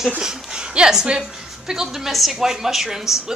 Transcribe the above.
Yes, we have pickled domestic white mushrooms with